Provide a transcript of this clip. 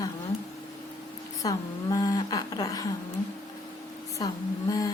Sammā arahaṃ. Sammā.